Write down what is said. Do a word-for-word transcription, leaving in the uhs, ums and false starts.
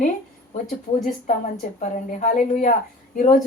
వచ్చి పూజిస్తామని చెప్పారండి. హల్లెలూయా. ఈరోజు.